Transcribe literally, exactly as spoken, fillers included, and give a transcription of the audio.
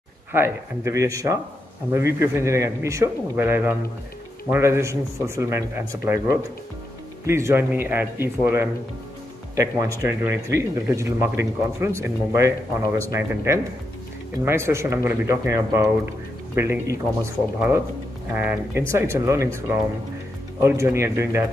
Hi, I'm Divyesh Shah. I'm a V P of Engineering at Meesho, where I run monetization, fulfillment, and supply growth. Please join me at E four M TechMunch twenty twenty-three, the digital marketing conference in Mumbai on August ninth and tenth. In my session, I'm gonna be talking about building e-commerce for Bharat and insights and learnings from our journey at doing that.